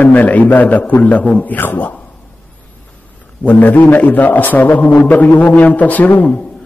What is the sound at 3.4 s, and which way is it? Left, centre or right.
A man's voice, left.